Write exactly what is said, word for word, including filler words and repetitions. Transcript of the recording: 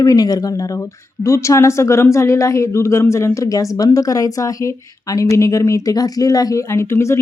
Vinegar घालणार आहोत. दूध छान असं गरम झालेलं आहे. दूध गरम झाल्यानंतर गॅस बंद करायचा आहे आणि विनेगर मी इथे घातलेलं आहे. आणि तुम्ही जर